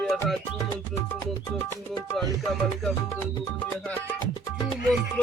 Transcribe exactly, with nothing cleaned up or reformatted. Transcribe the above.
চুমন্ত্র চুমন্ত্র চুমন্ত্র আলিকা মালিকা সুন্দর। চুমন্ত্র।